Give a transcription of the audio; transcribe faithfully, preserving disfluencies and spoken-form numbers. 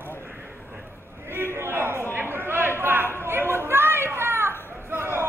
Immu töitä!